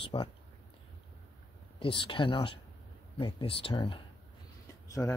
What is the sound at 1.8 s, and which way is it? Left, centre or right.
Speech, left.